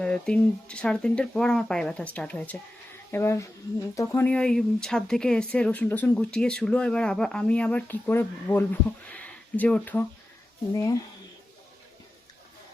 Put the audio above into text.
3, 3:30-এর পর আমার পায়ে ব্যথা স্টার্ট হয়েছে। এবার তখনই ওই ছাদ থেকে এসে রসুন টসুন গুটিয়ে শুলো। এবার আবার আমি আবার কি করে বলবো যে ওঠো, দিয়ে।